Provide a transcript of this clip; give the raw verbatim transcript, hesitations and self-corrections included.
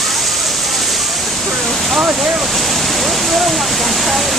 Oh, they're those little ones, I'm telling.